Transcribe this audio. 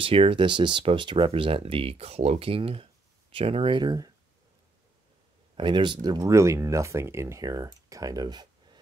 Here, this is supposed to represent the cloaking generator. I mean, there's really nothing in here, kind of.